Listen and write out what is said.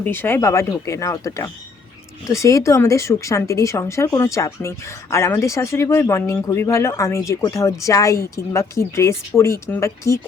বিষয়ে বাবা ঢোকে না অতটা। তো সেহেতু আমাদের সুখ শান্তিরই সংসার, কোনো চাপ নেই। আর আমাদের শাশুড়ি বউয়ের বন্ডিং খুবই ভালো। আমি যে কোথাও যাই কিংবা কী ড্রেস পরি কিংবা কী।